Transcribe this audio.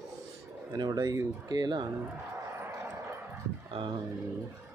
ഞാനിവിടെ UK-യിലാണ്.